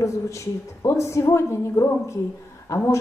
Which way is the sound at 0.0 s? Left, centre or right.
Left.